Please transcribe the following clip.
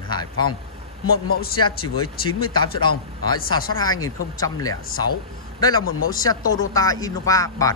Hải Phòng. Một mẫu xe chỉ với 98 triệu đồng. Đấy, sản xuất 2006. Đây là một mẫu xe Toyota Innova bản.